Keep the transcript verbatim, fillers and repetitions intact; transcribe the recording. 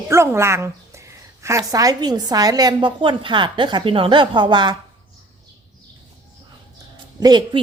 ลงลาง ค่ะสายวิ่งสายแลนบ่ควรพลาดเด้อค่ะพี่น้องเด้อเพราะว่า เลขวิ่ง